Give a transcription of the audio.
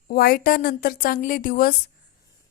वाईटानंतर चांगले दिवस.